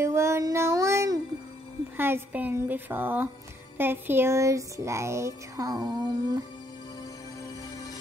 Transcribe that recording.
Where no one has been before, but feels like home.